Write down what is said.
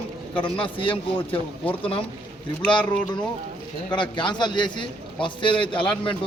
ఇక్కడ ఉన్న సీఎంకు కోరుతున్నాం, RRR రోడ్డును ఇక్కడ క్యాన్సిల్ చేసి ఫస్ట్ ఏదైతే అలాట్మెంట్.